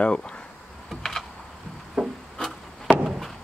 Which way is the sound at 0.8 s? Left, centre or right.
Centre.